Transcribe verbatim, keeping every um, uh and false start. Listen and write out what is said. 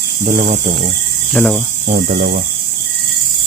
Dalawa to, oh. Dalawa. Oh, dalawa.